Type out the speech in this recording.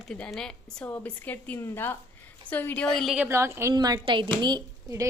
ಇದ್ದಾನೆ. So biscuit ತಿಂದ. So video ಇಲ್ಲಿಗೆ ಬ್ಲಾಗ್ ಎಂಡ್ ಮಾಡ್ತಾ ಇದ್ದೀನಿ. ವಿಡಿಯೋ.